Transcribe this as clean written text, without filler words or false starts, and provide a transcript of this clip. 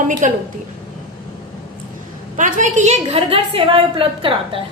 होती है। पांचवा है कि ये घर घर सेवाएं उपलब्ध कराता है।